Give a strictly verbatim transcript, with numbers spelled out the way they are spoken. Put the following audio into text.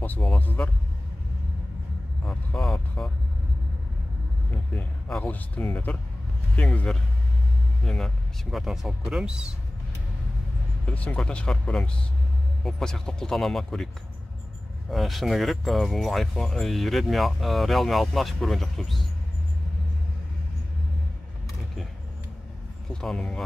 Қосып аласыздар. Артқа, артқа. Мінекей, ағылшын тілінде тұр. Келіңіздер, нені, сим картаны салып көреміз. Сим картаны шығарып көреміз. Оппа сияқты құлтана ма, көрейік. Ә, шыны керек, ә, бұл iPhone, Redmi, Realme алтыны ашып көрген жоқпыз біз. Мінекей, құлтанымға.